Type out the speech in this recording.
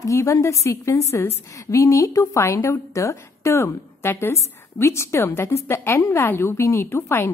Given the sequences, we need to find out the term, that is which term, that is the n value we need to find.